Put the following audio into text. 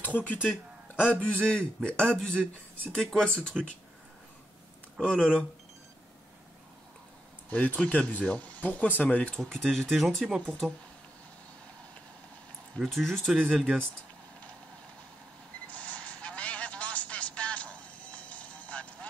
Électrocuté. Abusé. Mais abusé. C'était quoi ce truc? Oh là là. Il y a des trucs abusés, hein. Pourquoi ça m'a électrocuté? J'étais gentil, moi, pourtant. Je tue juste les Helghast.